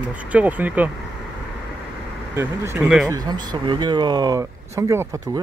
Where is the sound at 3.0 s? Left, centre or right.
Centre.